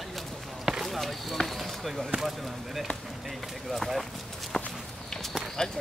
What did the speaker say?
ここが一番美しいと言われる場所なんでね、見ていってください。はい。